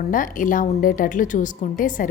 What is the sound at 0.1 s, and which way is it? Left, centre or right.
A woman's voice, left.